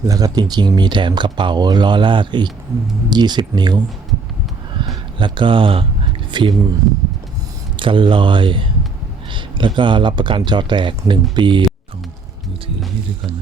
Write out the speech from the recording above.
แล้วก็จริงๆ มีแถมกระเป๋าล้อลากอีก 20 นิ้ว แล้วก็ฟิล์ม กันรอย แล้วก็รับประกันจอแตก 1 ปีลองมือถือให้ดูก่อนนะ